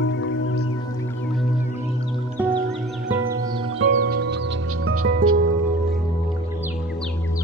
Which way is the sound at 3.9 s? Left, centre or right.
Right.